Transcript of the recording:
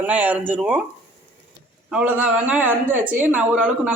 வெங்காயம் அரிஞ்சிருவோம். அவ்வளோதான், வெங்காயம் அரிஞ்சாச்சு. நான் ஓரளவுக்கு நல்லா.